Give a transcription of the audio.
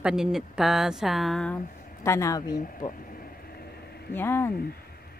Pa sa tanawin po. Yan.